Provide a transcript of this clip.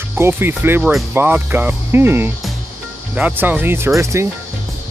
Coffee flavored vodka. That sounds interesting.